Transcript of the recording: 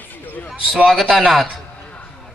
Swagata Nath.